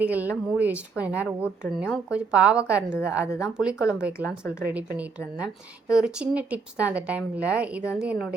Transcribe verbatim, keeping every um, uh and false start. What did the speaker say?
மூடி வச்சுட்டு கொஞ்சம் நேரம் ஊறட்டுன்னு கொஞ்சம் பாவக்காய் இருந்தது, அதுதான் புளிக்குழம்பு வைக்கலாம்னு சொல்லிட்டு ரெடி பண்ணிகிட்டு இருந்தேன். இது ஒரு சின்ன டிப்ஸ் தான் அந்த டைமில். இது வந்து என்னுடைய.